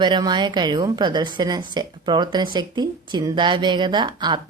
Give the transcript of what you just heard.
പരമായ കഴിവും പ്രവർത്തനശക്തി, ചിന്താവേഗത,